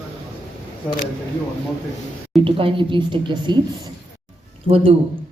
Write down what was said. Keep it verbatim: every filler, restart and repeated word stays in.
Sir, I tell you one more thing. To kindly please take your seats. ಒಂದು.